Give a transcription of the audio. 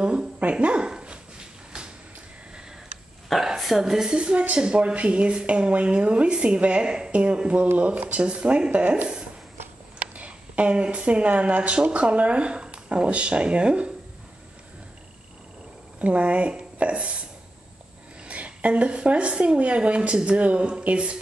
Right now. Alright, so this is my chipboard piece, and when you receive it, it will look just like this. And it's in a natural color. I will show you. Like this. And the first thing we are going to do is